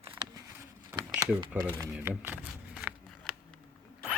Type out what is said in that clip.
Başka bir para deneyelim.